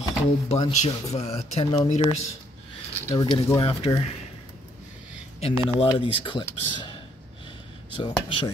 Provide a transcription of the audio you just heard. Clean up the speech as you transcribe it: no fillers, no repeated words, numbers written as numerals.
A whole bunch of 10 millimeters that we're gonna go after, and then a lot of these clips. So I'll show you.